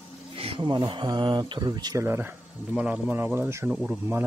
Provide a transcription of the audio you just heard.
Shu mana trubichkalari dumaloq dumaloq bo'ladi. Shuni urib.